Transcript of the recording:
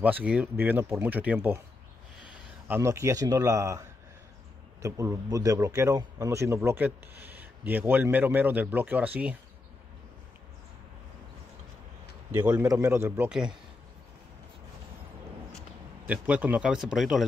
Va a seguir viviendo por mucho tiempo. Ando aquí haciendo la de bloquero, ando haciendo bloque. Llegó el mero mero del bloque, ahora sí. Llegó el mero mero del bloque. Después, cuando acabe este proyecto, les